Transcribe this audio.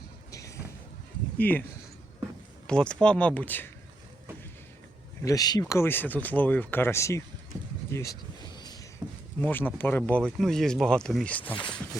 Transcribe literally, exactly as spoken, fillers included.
І плотва, мабуть. Лящів колись я тут ловив, карасі є. Можна порибалити. Ну, є багато місць там. Тут.